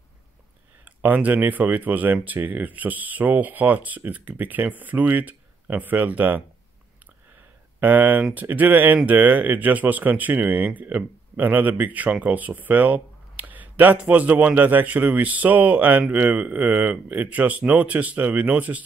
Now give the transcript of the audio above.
Underneath of it was empty. It was just so hot, it became fluid and fell down. And it didn't end there, it just was continuing. Another big chunk also fell. That was the one that actually we saw, and it just noticed, we noticed.